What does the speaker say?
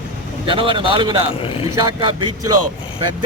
జనవరి 4న Visakha beach లో పెద్ద